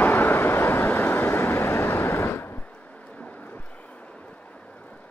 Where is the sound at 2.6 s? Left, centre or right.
Left.